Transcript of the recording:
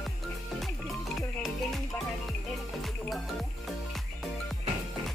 Nagpipicture kayo, ganun ba rin? Nagkaguluwa, oh.